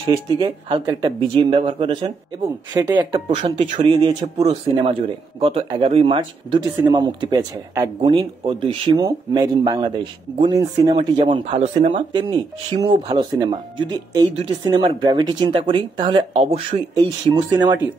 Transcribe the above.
শেষ দিকে হালকা একটা বিজিএম ব্যবহার করেছেন এবং সেটাই একটা প্রশান্তি ছড়িয়ে দিয়েছে পুরো সিনেমা জুড়ে। গত 11ই মার্চ দুটি সিনেমা মুক্তি পেয়েছে, এক গুনিন ও দুই শিমু মেড ইন বাংলাদেশ। গুনিন সিনেমাটি যেমন ভালো সিনেমা, তেমনি শিমুও ভালো সিনেমা। যদি এই দুটি সিনেমার গ্র্যাভিটি চিন্তা করি, তাহলে অবশ্যই এই শিমু সিনেমাটি